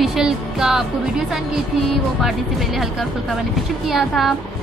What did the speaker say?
Facial का आपको video send की थी, वो पार्टी से पहले हल्का फुल्का मैंने फेशियल किया था।